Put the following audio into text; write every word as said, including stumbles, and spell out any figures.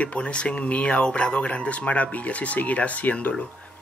Que pones en mí ha obrado grandes maravillas y seguirá haciéndolo.